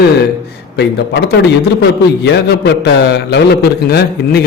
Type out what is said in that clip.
இப்போ இந்த படத்தோட எதிர்பார்ப்பு ஏகப்பட்ட லெவலில் போயிருக்குங்க. இன்னைக்கு.